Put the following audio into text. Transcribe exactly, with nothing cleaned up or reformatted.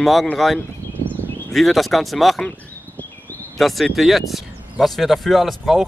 Magen rein. Wie wir das Ganze machen, das seht ihr jetzt. Was wir dafür alles brauchen.